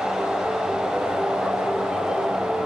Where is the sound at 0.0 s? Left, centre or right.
Centre.